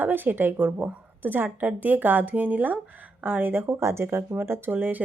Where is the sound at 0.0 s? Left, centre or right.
Right.